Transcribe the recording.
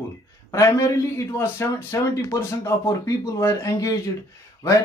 Primarily, it was 70% of our people were engaged, were